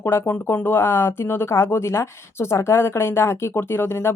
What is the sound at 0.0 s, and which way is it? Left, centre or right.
A woman's voice, left.